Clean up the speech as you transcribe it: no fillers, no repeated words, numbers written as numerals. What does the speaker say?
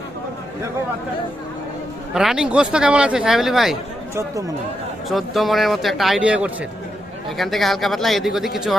Running গোস্ত কেমন আছে সাহেব আলী ভাই? 14 মন। 14 মনের মতো একটা আইডিয়া করছেন। এখান থেকে হালকা পাতলা এদিক ওদিক কিছু।